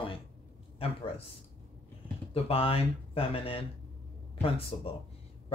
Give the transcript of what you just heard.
Empress. Divine Feminine Principle.